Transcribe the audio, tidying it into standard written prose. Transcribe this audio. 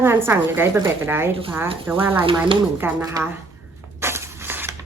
งานสั่งจะได้ไปแบบก็ได้ลูกค้าแต่ว่าลายไม้ไม่เหมือนกันนะคะ